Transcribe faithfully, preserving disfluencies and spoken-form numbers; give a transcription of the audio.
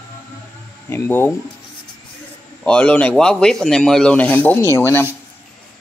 hai mươi bốn. Rồi lô này quá vi ai pi anh em ơi, lô này hai mươi bốn nhiều anh em.